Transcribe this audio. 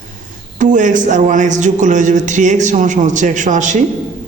2x আর 1x যোগ করলে হয়ে যাবে 3x সমান সমান হচ্ছে 180।